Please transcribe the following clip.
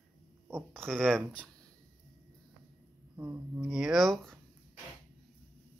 Opgeruimd. Hier ook.